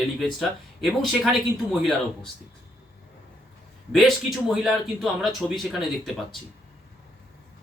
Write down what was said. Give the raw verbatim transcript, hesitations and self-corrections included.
ডেলিগেটসরা, এবং সেখানে কিন্তু মহিলারা উপস্থিত। বেশ কিছু মহিলার কিন্তু আমরা ছবি সেখানে দেখতে পাচ্ছি।